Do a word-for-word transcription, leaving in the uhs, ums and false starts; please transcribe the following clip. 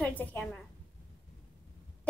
Towards the camera.